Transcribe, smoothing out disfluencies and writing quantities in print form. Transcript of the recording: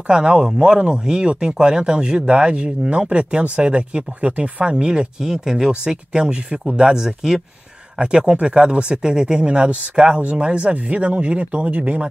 Canal. Eu moro no Rio, eu tenho 40 anos de idade, não pretendo sair daqui porque eu tenho família aqui, entendeu? Eu sei que temos dificuldades aqui. Aqui é complicado você ter determinados carros, mas a vida não gira em torno de bem.